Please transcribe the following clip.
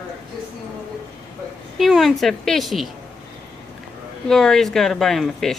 He wants a fishy. Lori's got to buy him a fish.